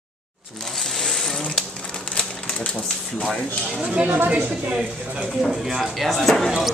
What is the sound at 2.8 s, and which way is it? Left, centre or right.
Speech, centre.